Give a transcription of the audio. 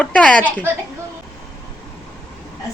করতে হয় আজকে।